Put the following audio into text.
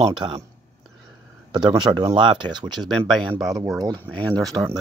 Long time. But they're going to start doing live tests, which has been banned by the world, and they're starting.